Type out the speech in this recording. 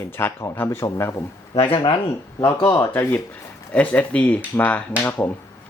ห็นชัดของท่านผู้ชมนะครับผม หลังจากนั้นเราก็จะหยิบ SSD มานะครับผม